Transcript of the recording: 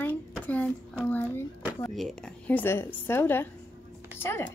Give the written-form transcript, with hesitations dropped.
9, 10, 11, 12. Yeah, here's a soda. Soda.